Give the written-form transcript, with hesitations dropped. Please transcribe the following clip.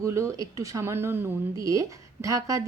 গুলো একটু সামান্য নুন দিয়ে ঢাকা।